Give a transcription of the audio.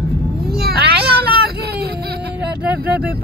Ayo lagi. Drive, drive.